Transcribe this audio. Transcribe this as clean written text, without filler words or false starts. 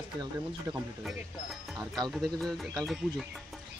আজকে কালকের মধ্যে সেটা কমপ্লিট হয়ে যাবে। আর কালকে থেকে কালকে পুজো।